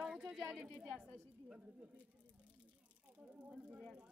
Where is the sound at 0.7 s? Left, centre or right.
Right.